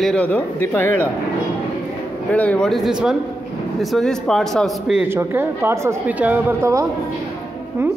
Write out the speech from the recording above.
ಹೇಳಿರೋದು ದೀಪ, ಹೇಳ ಹೇಳವಿ. What is this one? This one is parts of speech, okay? Parts of speech ಯಾವ್ಯಾವ ಬರ್ತಾವ? ಹ್ಞೂ.